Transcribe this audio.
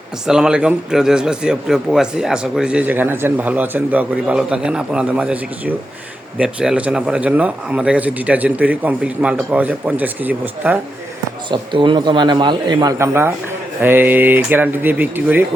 আসসালামু আলাইকুম প্রিয় দেশবাসী ও প্রিয় প্রবাসী, আশা করি যে যেখানে আছেন ভালো আছেন, দোয়া করি ভালো থাকেন। আপনাদের মাঝে আছে কিছু ব্যবসায় আলোচনা করার জন্য। আমাদের কাছে ডিটারজেন্ট তৈরি কমপ্লিট মালটা পাওয়া যায় 50 কেজি বস্তা, সবচেয়ে উন্নত মানের মাল। এই মালটা আমরা এই গ্যারান্টি দিয়ে বিক্রি করি।